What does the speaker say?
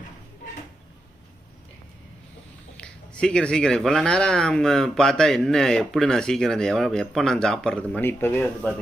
சீக்கிரம் சீக்கிரம். இவ்வளோ நேரம் பார்த்தா என்ன, எப்படி நான் சீக்கிரம் எப்போ நான் சாப்பிட்றது? மணி இப்போவே வந்து.